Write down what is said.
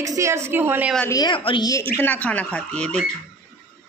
6 years की होने वाली है और ये इतना खाना खाती है। देखिए।